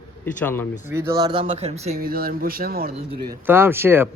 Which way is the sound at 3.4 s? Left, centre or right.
Centre.